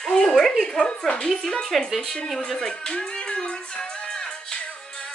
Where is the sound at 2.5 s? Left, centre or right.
Left.